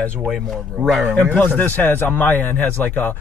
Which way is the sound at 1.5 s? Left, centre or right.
Left.